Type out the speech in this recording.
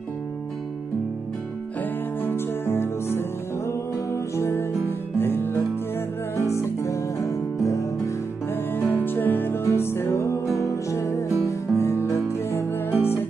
En el cielo se oye, en la tierra se canta. En el cielo se oye, en la tierra se